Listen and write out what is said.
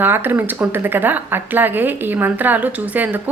ఆక్రమించుకుంటుంది కదా, అట్లాగే ఈ మంత్రాలు చూసేందుకు.